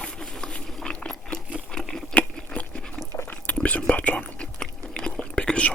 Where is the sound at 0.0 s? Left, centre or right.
Centre.